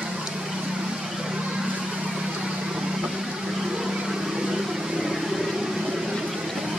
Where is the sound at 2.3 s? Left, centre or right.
Right.